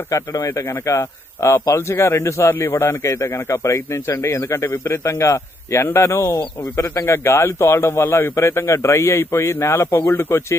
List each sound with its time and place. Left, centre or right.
0.1 s speech: left